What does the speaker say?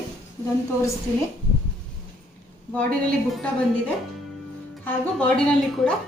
ಇದೊಂದು ತೋರಿಸ್ತೀನಿ. ಬಾಡಿನಲ್ಲಿ ಬುಟ್ಟ ಬಂದಿದೆ ಹಾಗೂ ಬಾಡಿನಲ್ಲಿ ಕೂಡ.